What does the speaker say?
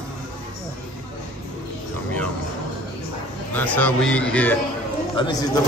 Yum, yum. That's how we eat here. And this is the